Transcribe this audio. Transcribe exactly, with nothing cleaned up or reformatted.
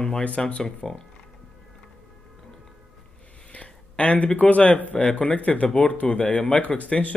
My Samsung phone. And because I've uh, connected the board to the micro extension.